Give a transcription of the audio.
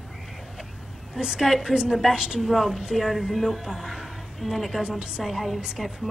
An escaped prisoner bashed and robbed the owner of a milk bar. And then it goes on to say how you escaped from